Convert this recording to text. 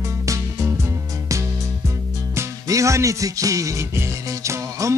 Bihanitse ikirere cyo.